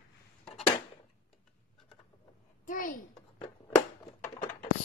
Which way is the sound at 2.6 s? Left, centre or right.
Left.